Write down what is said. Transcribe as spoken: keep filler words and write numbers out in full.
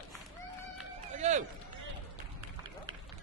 Thank you.